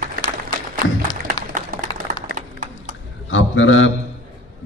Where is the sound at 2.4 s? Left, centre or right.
Right.